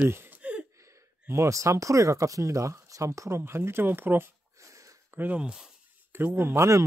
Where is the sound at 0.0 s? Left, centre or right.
Right.